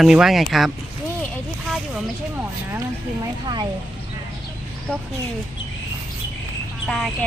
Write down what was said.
มันมีว่าไงครับ นี่ไอ้ที่พาดอยู่มันไม่ใช่หมอนนะ มันคือไม้ไผ่ ก็คือ ตาแก